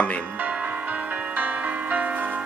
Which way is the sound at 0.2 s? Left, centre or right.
Right.